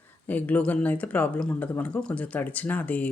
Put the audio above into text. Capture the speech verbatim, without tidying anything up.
ఈ గ్లూగన్ అయితే ప్రాబ్లం ఉండదు మనకు, కొంచెం తడిచినా అది.